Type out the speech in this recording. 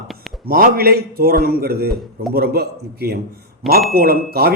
மாவிலை தோரணம்ங்கிறது ரொம்ப ரொம்ப முக்கியம். மாக்கோலம், காவி.